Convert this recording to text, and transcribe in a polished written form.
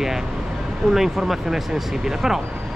è una informazione sensibile, però.